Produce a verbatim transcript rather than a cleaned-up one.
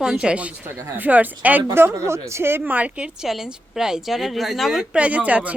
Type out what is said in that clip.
পঞ্চাশ। টাকা, হ্যাঁ। ভিউয়ার্স, একদম হচ্ছে market challenge price. যারা রিজনেবল প্রাইসে চাচ্ছে।